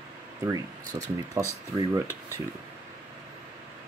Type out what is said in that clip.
3. So it's going to be plus 3 root 2.